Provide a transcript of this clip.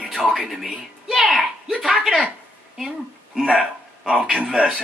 You talking to me? Yeah, you talking to him? No, I'm conversing.